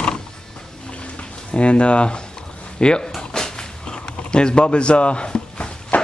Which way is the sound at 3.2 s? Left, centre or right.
Centre.